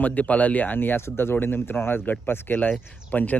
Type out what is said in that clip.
मध्ये पळाली आणि यासुद्धा जोडीने मित्रांनो आज गटपास केला आहे. पंच.